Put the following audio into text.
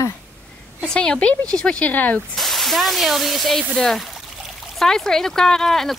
Dat zijn jouw babytjes wat je ruikt. Daniel die is even de vijver in elkaar.